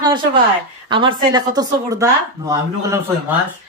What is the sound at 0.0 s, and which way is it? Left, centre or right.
A woman's voice, centre.